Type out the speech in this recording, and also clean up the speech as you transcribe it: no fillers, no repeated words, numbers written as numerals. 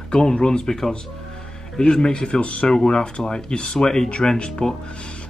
Go on runs because it just makes you feel so good after, like you're sweaty, drenched, but